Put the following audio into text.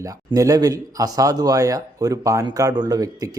നിലവിൽ അസാധുവായ ഒരു പാൻ കാർഡുള്ള വ്യക്തിക്ക്.